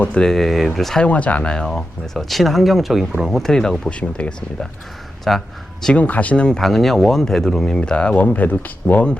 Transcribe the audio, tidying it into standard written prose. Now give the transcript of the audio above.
것들을 사용하지 않아요. 그래서 친환경적인 그런 호텔이라고 보시면 되겠습니다. 자, 지금 가시는 방은요, one bedroom입니다. One